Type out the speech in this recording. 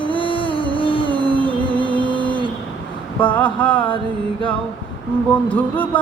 পাহাড়ি গাঁও বন্ধুর।